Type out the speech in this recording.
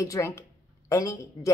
Drink any day.